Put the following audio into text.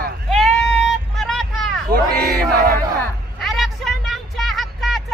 एक मराठा, कोटी मराठा. आरक्षण आमच्या हक्काचं.